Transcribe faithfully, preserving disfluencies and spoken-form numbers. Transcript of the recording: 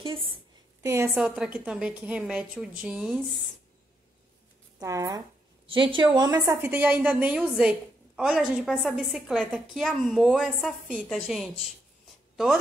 Tem essa outra aqui também que remete o jeans, tá? Gente, eu amo essa fita e ainda nem usei. Olha, gente, pra essa bicicleta, que amor essa fita, gente. Toda